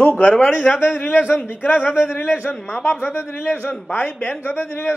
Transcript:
શું ઘરવાળી સાથે જ રિલેશન, દીકરા સાથે જ રિલેશન, મા બાપ સાથે જ રિલેશન, ભાઈ બહેન સાથે જ રિલેશન?